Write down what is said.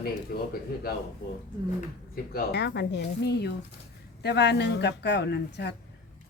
นี่ถือว่าเป็นคือเก่าปู19 แล้วคันเห็น มีอยู่ แต่ว่า1กับ9นั่นชัด